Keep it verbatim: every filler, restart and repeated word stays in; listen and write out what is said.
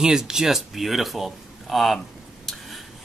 He is just beautiful. Um,